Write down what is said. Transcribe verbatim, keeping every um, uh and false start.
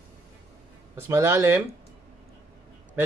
Mas malalim.